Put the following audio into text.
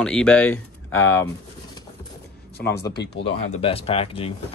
On eBay, sometimes the people don't have the best packaging.